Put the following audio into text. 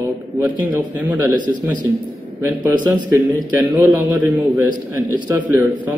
Working of hemodialysis machine. When person's kidney can no longer remove waste and extra fluid from